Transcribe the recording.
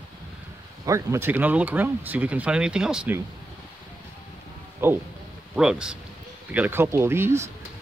All right, I'm gonna take another look around, see if we can find anything else new. Oh, rugs. We got a couple of these.